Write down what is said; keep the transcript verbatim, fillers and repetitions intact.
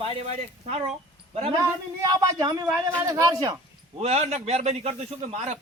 વાડે વાડે સારો, બરાબર છે? ના, અમે નહીં આ બાજુ, અમે વાડે વાડે સારશે. હું હવે નક મહેરબાની કરતો છું કે મારે.